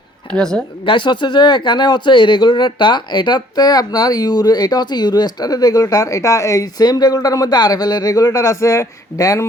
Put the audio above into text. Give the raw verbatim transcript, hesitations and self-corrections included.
ঠিক আছে। গাইস, হচ্ছে যে এখানে হচ্ছে এই রেগুলেটরটা, এটাতে আপনার ইউরো, এটা হচ্ছে ইউরো স্টারের রেগুলেটর। এটা এই সেম রেগুলেটরের মধ্যে আরএফএল এর রেগুলেটর আছে, ড্যান।